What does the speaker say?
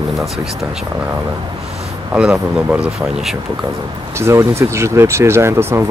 Na co ich stać, ale na pewno bardzo fajnie się pokazał. Czy zawodnicy, którzy tutaj przyjeżdżają, to są